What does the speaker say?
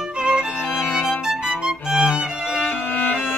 (no speech)